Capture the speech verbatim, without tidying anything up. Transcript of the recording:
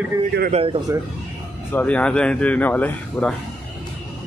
कब से। तो अभी यहाँ से एंट्री लेने वाले पूरा।